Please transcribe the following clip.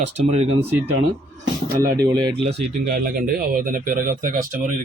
Customer ഇരിക്കുന്ന സീറ്റാണ്. നല്ല അടിപൊളിയായിട്ടുള്ള സീറ്റും കാര്യങ്ങളൊക്കെ ഉണ്ട്. അതുപോലെ തന്നെ പിറകത്തെ കസ്റ്റമർ.